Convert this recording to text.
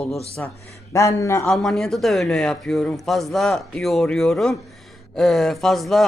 Olursa. Ben Almanya'da da öyle yapıyorum. Fazla yoğuruyorum. Fazla.